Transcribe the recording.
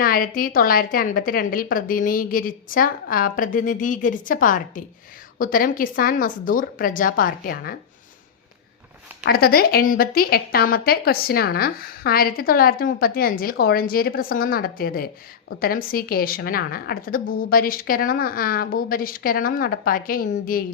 1952-ൽ പ്രതിനിധീകരിച്ച party? ഉത്തരം കിസാൻ മസ്ദൂർ പ്രജാ പാർട്ടിയാണ്. അടുത്തത് 88-ാമത്തെ ക്വസ്റ്റ്യൻ ആണ്. 1935-ൽ കോഴഞ്ചേരി പ്രസംഗം നടത്തിയത്? ഉത്തരം സി കേശവനാണ്. അടുത്തത് ഭൂപരിഷ്കരണം നടപ്പാക്കിയ ഇന്ത്യയിലെ